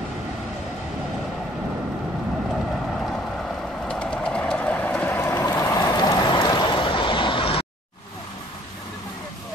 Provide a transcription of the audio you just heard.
(no speech)